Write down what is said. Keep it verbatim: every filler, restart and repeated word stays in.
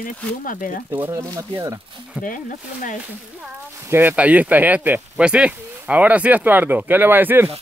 Tiene pluma, ¿verdad? Te voy a regalar una piedra. ¿Ves? No es pluma eso. Qué detallista es este. Pues sí, ahora sí, Estuardo. ¿Qué le va a decir?